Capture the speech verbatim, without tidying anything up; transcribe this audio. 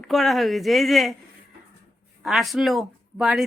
করা হয়ে গেছে। এই যে আসলো বাড়ি।